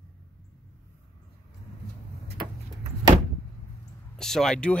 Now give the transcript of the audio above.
So I do